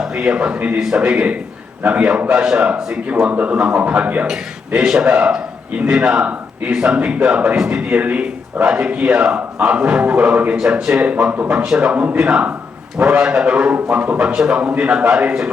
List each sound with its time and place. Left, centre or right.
0.0 s a man's voice: centre
0.8 s a man's voice: centre
3.1 s speech: right
4.3 s a man's voice: centre
11.0 s a man's voice: right